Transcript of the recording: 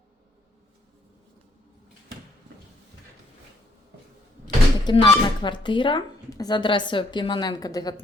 Кімнатна квартира за адресою Пімоненка, 19.